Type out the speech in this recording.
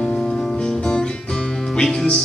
We can.